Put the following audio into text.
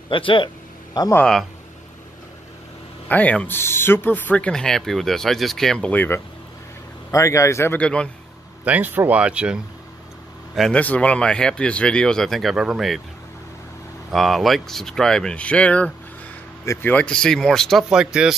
That's it. I am super freaking happy with this. I just can't believe it. All right, guys, have a good one. Thanks for watching. And this is one of my happiest videos I think I've ever made. Like, subscribe, and share. If you like to see more stuff like this.